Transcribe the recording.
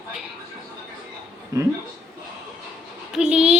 పులి.